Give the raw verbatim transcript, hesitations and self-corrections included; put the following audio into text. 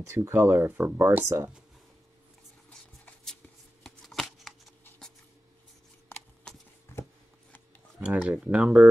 Two color for Barca. Magic number.